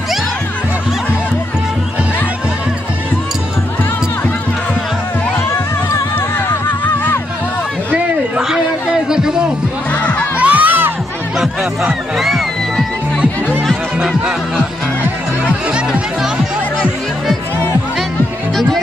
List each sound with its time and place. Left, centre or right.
8.4 s a sound: centre
9.9 s music: centre
10.3 s crowd: centre
11.3 s music: centre
15.7 s music: centre